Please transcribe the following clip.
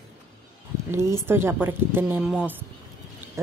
Listo, ya por aquí tenemos.